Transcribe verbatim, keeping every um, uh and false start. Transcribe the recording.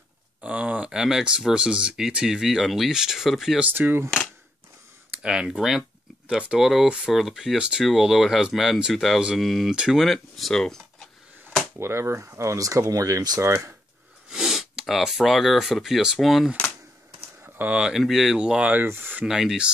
Uh, M X versus A T V Unleashed for the P S two. And Grand Theft Auto for the P S two, although it has Madden two thousand two in it, so whatever. Oh, and there's a couple more games, sorry. Uh, Frogger for the P S one. Uh, N B A Live ninety-six.